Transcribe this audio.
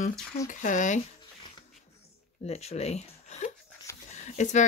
Okay. Literally. It's very